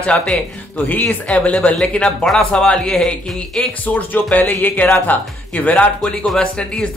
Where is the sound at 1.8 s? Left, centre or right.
Centre.